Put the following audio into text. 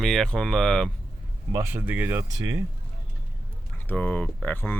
আমি এখন বাসার দিকে যাচ্ছি। তো এখন।